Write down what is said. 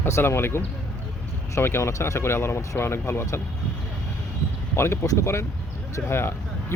আসসালামু আলাইকুম। সবাই কেমন আছেন? আশা করি আল্লাহর রহমতে সবাই অনেক ভালো আছেন। অনেকে প্রশ্ন করেন যে ভাইয়া,